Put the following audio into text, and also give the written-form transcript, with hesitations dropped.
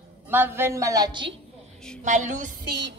Marvin Malachi, Malusi.